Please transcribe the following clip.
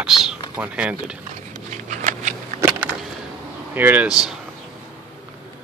One-handed. Here it is.